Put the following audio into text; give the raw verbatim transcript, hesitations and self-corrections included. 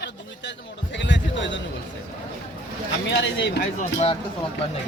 Motorcycle আছে তো, ওই জন্য বলছে। আমি আর এই যে এই ভাই চলাতে আর কেউ চালাতে পারি না।